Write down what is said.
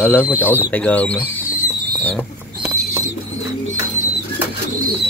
Lớn có chỗ được tay gơm nữa. Đó.